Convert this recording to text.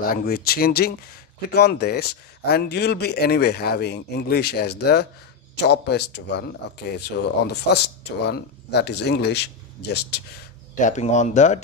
Language changing. Click on this and you will be anyway having English as the toppest one. Okay, so on the first one, that is English, just tapping on that.